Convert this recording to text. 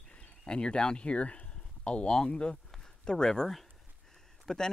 And you're down here along the river. But then